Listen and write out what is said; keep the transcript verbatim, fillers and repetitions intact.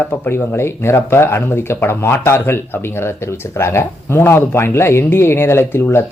படிவங்களை நிரப்ப அனுமதிக்கப்பட மாட்டார்கள் அப்படிங்கிறத தெரிவிச்சிருக்கிறாங்க. மூணாவது பாயிண்ட்ல, என்டிஏ இணையதளத்தில் உள்ள.